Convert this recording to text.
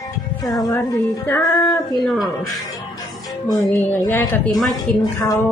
สวัสดีจ้าพี่น้อง มื้อนี้ก็ยายกติมากินข้าว